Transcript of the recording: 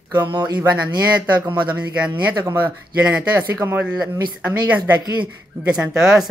Como Ivana Nieto, como Dominica Nieto, como Yelena Nieto, así como mis amigas de aquí de Santa Rosa.